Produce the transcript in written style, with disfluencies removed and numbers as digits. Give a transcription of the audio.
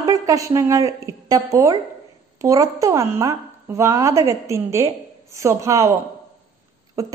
Marble കഷ്ണങ്ങൾ ഇട്ടപ്പോൾ പുറത്തു വന്ന വാതകത്തിന്റെ സ്വഭാവം.